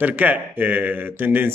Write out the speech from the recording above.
Perché tendenzialmente